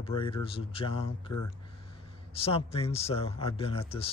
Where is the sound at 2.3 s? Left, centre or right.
Centre.